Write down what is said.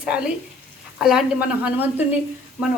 అలాంటి మన హనుమంతుణ్ణి మనం.